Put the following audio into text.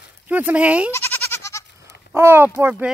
You want some hay? Oh, poor baby.